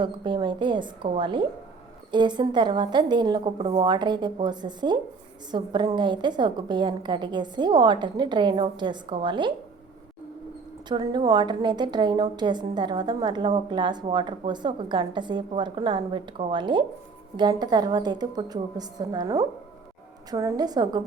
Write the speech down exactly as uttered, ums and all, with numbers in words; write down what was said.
సగ్గుబియ్యం అయితే వేసుకోవాలి. వేసిన తర్వాత దీనిలోకి ఇప్పుడు వాటర్ అయితే పోసేసి శుభ్రంగా అయితే సగ్గుబియ్యాన్ని కడిగేసి వాటర్ని డ్రైన్ అవుట్ చేసుకోవాలి. చూడండి, వాటర్ని అయితే డ్రైన్ అవుట్ చేసిన తర్వాత మరలా ఒక గ్లాస్ వాటర్ పోసి ఒక గంట సేపు వరకు నానబెట్టుకోవాలి. గంట తర్వాత అయితే ఇప్పుడు చూపిస్తున్నాను. చూడండి, సగ్గు.